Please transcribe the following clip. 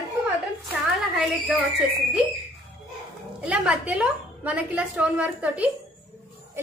Work మాత్రం చాలా highlight గా వచ్చేసింది. ఇలా మధ్యలో మనకి ఇలా స్టోన్ వర్క్ తోటి.